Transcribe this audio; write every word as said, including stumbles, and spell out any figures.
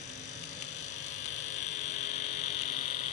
(no speech)